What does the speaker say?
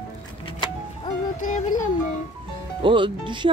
Abla oturabilir miyim? O düşer.